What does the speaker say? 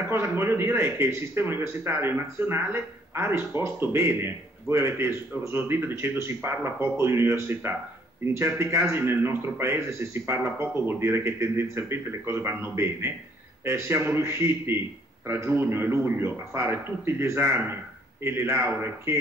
Cosa che voglio dire è che il sistema universitario nazionale ha risposto bene. Voi avete esordito dicendo si parla poco di università. In certi casi nel nostro paese se si parla poco vuol dire che tendenzialmente le cose vanno bene. Siamo riusciti tra giugno e luglio a fare tutti gli esami e le lauree che